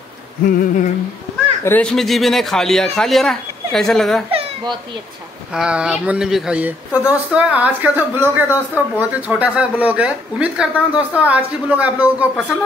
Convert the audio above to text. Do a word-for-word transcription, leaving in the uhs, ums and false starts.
रेशमी जी भी ने खा लिया, खा लिया ना, कैसा लगा? बहुत ही अच्छा। हाँ, मुन्नी भी खाई है। तो दोस्तों आज का जो ब्लॉग है दोस्तों बहुत ही छोटा सा ब्लॉग है। उम्मीद करता हूँ दोस्तों आज की ब्लॉग आप लोगों को पसंद।